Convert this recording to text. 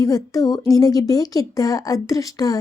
ಇವತ್ತು ನಿನಗೆ ಬೇಕಿದ್ದ ಅದೃಷ್ಟ.